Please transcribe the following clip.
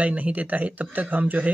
नहीं देता है तब तक हम जो है।